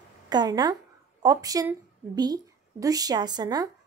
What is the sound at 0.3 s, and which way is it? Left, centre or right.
A woman's voice, centre.